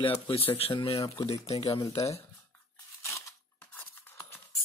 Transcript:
आपको इस सेक्शन में आपको देखते हैं क्या मिलता है।